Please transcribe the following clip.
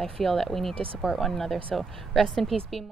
I feel that we need to support one another. So rest in peace, Bimo.